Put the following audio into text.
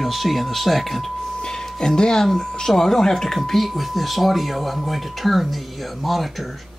You'll see in a second. And then, so I don't have to compete with this audio, I'm going to turn the monitor.